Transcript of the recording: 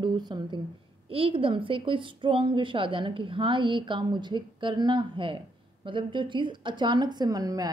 Do something, एकदम से कोई स्ट्रॉन्ग विश आ जाना कि हाँ ये काम मुझे करना है, मतलब जो चीज़ अचानक से मन में आए।